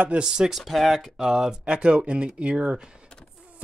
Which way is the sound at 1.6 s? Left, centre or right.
Centre.